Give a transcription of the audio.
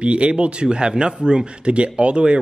Be able to have enough room to get all the way